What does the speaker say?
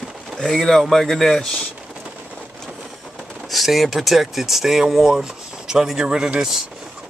Hanging out with my Ganesh. Staying protected, staying warm. Trying to get rid of this.